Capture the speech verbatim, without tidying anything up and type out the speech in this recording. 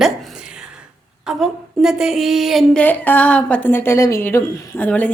അപ്പം ഇന്നത്തെ ഈ എന്റെ പത്തനംതിട്ടയിലെ വീടും അതുപോലെ.